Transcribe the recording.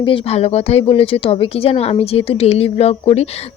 বেশ ভালো কথাই বলেছো। তবে কি জানো, আমি যেহেতু ডেইলি ব্লগ করি,